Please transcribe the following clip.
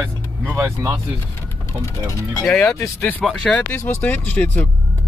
Nur weil es nass ist, kommt er irgendwie. Ja, das war, schau, das, was da hinten steht, so.